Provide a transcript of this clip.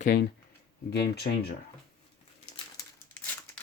Kane Game Changer.